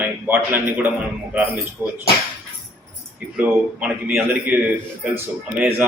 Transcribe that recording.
వాటిలన్నీ కూడా మనం ప్రారంభించుకోవచ్చు. ఇప్పుడు మనకి మీ అందరికీ తెలుసు, అమెజాన్.